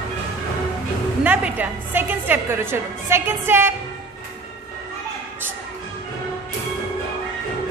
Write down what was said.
ના બેટા, second step કરો. ચલો, સેકન્ડ સ્ટેપ.